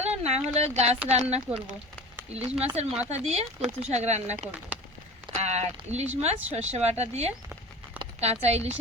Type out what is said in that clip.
না হলে গাছ রান্না করব। ইলিশ মাছের মাথা দিয়ে কচু শাক রান্না করব। আর ইলিশ মাছ সর্ষে বাটা দিয়ে কাঁচা ইলিশ।